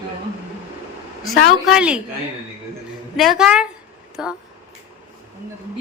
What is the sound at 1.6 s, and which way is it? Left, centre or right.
Speech, centre.